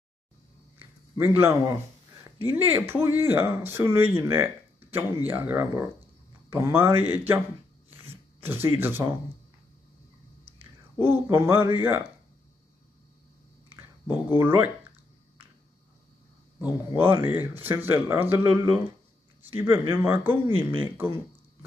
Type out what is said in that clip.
မင်္ဂလာပါ။ဒီနေ့အဖိုးကြီးကဆွေးနွေးနေတဲ့ အကြောင်းအရာကတော့ ဗမာတွေအကြောင်း တစီတဆောင်။ဟိုဗမာတွေက မွန်ဂိုလွိုက် မွန်ခွာနေဆင်းသက်လာသလိုလို ဒီဘက်မြန်မာကုန်းမြေမြင့်ကုန်း။